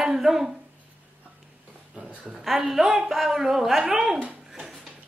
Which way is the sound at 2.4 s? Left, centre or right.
Centre.